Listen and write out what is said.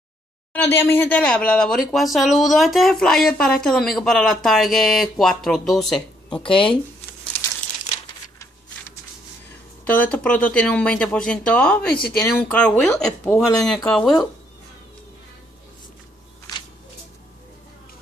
Buenos días, mi gente, le habla la Boricua. Saludos. Este es el flyer para este domingo para la Target 412, ¿ok? Todos estos productos tienen un 20% off y si tienen un cart wheel, empújalo en el cart wheel.